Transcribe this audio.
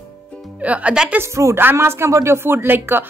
That is fruit. I'm asking about your food. Like,